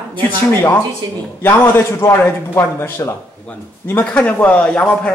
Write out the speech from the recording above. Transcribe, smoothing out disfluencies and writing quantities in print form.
去清理羊，阎王再去抓人就不关你们事了。不管。你们看见过阎王派？